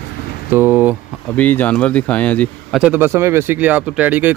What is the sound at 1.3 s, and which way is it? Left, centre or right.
Speech, centre.